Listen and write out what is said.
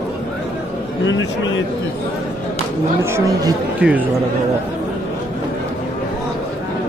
13 700. 13 700 mana bu.